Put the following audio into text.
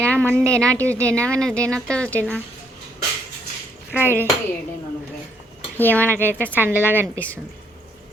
మండేనా, ట్యూస్డేనా, వెనస్డేనా, థర్స్డేనా, Friday? ఏడేనా నువ్వే? ఏమో, నాకైతే సండేలాగా అనిపిస్తుంది.